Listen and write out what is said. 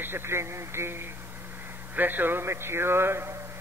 Disciplined, the vessel matured.